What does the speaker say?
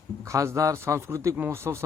खासदार सांस्कृतिक महोत्सव.